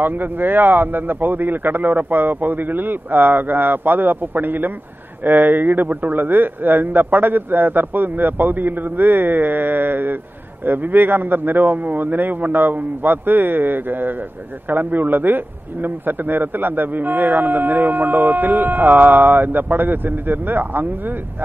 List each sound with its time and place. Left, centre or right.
0.0 s a man's voice: right